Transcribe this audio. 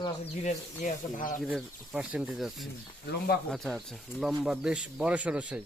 গিরের ইয়ে আছে, গিরের পার্সেন্টেজ আছে। লম্বা খুব। আচ্ছা আচ্ছা, লম্বা বেশ বড় সড়ো সাইজ।